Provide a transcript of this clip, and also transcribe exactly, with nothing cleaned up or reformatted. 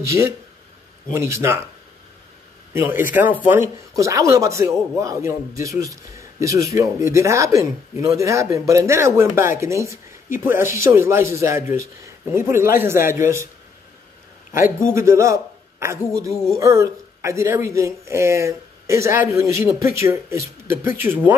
Legit when he's not. You know, it's kind of funny because I was about to say, oh, wow, you know, this was, this was, you know, it did happen. You know, it did happen. But and then I went back and then he, he put, I showed his license address. And when he put his license address, I Googled it up. I Googled Google Earth. I did everything. And his address, when you see the picture, is the picture's one.